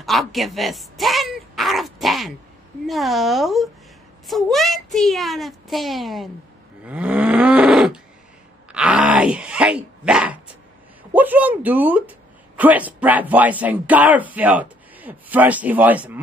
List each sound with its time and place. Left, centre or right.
0.0 s a child's voice: centre
6.8 s cattle: centre
8.7 s groan: centre
11.1 s speech: centre